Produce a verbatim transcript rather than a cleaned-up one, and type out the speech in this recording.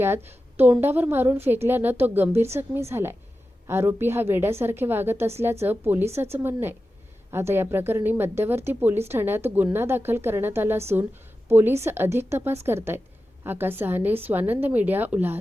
यात तोंडावर मारून फेकल्यानं तो गंभीर जखमी झालाय. आरोपी हा वेड्यासारखे वागत असल्याचं पोलिसाचं म्हणणं आहे. आता या प्रकरणी मध्यवर्ती पोलीस ठाण्यात गुन्हा दाखल करण्यात आला असून पोलीस अधिक तपास करतायत. आकाश सहाने, स्वानंद मीडिया, उल्हास.